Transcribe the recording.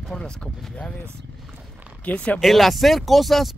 Por las comunidades. Que ese amor. El hacer cosas.